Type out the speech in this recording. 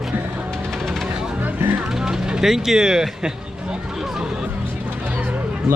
Thank you.